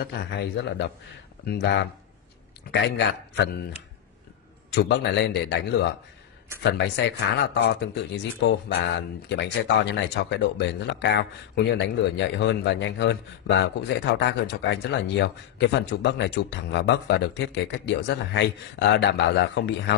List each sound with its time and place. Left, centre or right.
0.0 s speech: left
4.7 s speech: left